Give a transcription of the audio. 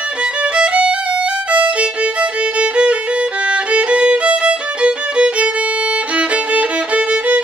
(no speech)